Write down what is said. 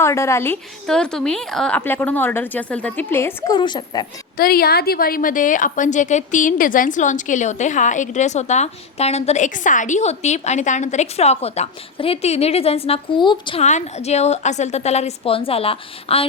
Order आली तर तुम्ही आपल्याकडून ऑर्डर जी असेल तर ती प्लेस करू शकता. तर या दिवाळीमध्ये आपण जे काही तीन डिझाईन्स लॉन्च केले होते, हा एक ड्रेस होता, त्यानंतर एक साडी होती आणि त्यानंतर एक फ्रॉक होता. तर हे तिन्ही डिझाईन्सना खूप छान जे असेल तर त्याला रिस्पॉन्स आला आणि.